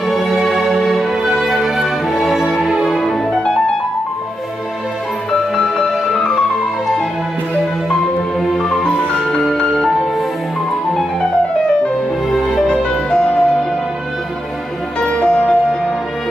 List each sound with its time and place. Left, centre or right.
0.0 s music: centre
5.6 s music: centre
7.9 s music: centre
8.8 s music: left
9.4 s music: centre
12.6 s music: left
15.0 s music: centre